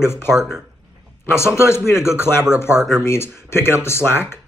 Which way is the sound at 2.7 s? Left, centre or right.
Centre.